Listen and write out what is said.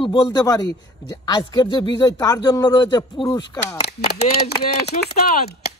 বলতে পারি যে আজকের যে বিজয় তার জন্য রয়েছে পুরস্কার। বেশ বেশ উস্তাদ।